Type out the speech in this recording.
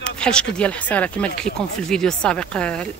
بحال الشكل ديال الحصيرة كما قلت لكم في الفيديو السابق.